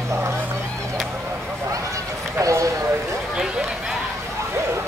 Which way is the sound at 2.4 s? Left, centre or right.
Right.